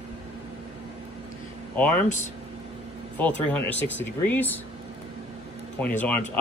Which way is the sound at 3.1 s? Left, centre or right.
Centre.